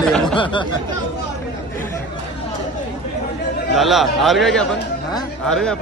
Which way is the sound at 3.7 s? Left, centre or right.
Centre.